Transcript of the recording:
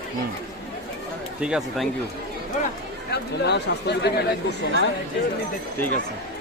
ঠিক আছে, thank you. তোমরা স্বাস্থ্যবিধি মেনটেন করছো না? ঠিক আছে।